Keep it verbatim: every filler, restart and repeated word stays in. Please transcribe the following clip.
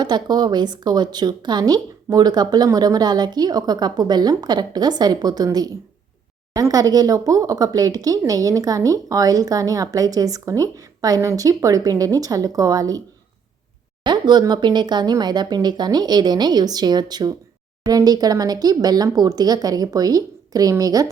తక్కువ వేసుకోవచ్చు, కానీ మూడు కప్పుల మురమురాలకి ఒక కప్పు బెల్లం కరెక్ట్గా సరిపోతుంది. బెల్లం కరిగేలోపు ఒక ప్లేట్కి నెయ్యిని కానీ ఆయిల్ కానీ అప్లై చేసుకుని పైనుంచి పొడి పిండిని చల్లుకోవాలి. గోధుమ పిండి కానీ మైదా పిండి కానీ ఏదైనా యూస్ చేయొచ్చు. చూడండి, ఇక్కడ మనకి బెల్లం పూర్తిగా కరిగిపోయి క్రీమీగా.